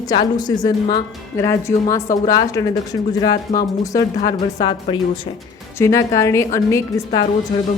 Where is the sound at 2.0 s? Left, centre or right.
Left.